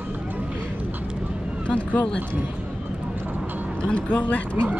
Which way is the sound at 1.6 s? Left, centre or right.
Left.